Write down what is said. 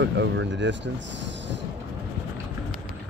Over in the distance.